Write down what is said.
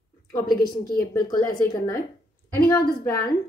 Obligation की ये बिल्कुल ऐसे ही करना है। Anyhow, this brand.